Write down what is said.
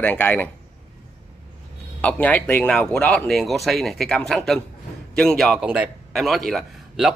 Đèn cài này, ốc nháy tiền nào của đó, niềng gosi này, cây cam sáng trưng, chân giò còn đẹp. Em nói chị là lốc.